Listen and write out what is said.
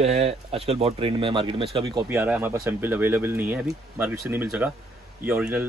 है आजकल बहुत ट्रेंड में है मार्केट में, इसका भी कॉपी आ रहा है, हमारे पास सैंपल अवेलेबल नहीं है अभी, मार्केट से नहीं मिल सका। ये ओरिजिनल।